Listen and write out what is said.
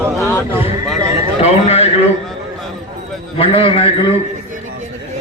Town నాయకులు, మండల నాయకులు.